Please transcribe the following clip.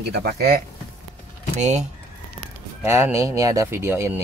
Kita pakai nih ya, nih, ini ada videoin.